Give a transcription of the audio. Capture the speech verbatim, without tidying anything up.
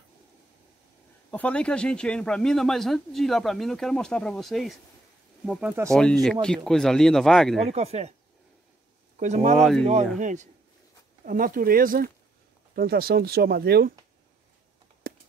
Eu falei que a gente ia indo para Minas, mas antes de ir lá para Minas, eu quero mostrar para vocês uma plantação do seu Olha que coisa linda, Wagner. Olha o café. Coisa Olha. Maravilhosa, gente. A natureza, plantação do seu Amadeu.